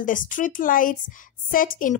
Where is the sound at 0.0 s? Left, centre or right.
Left.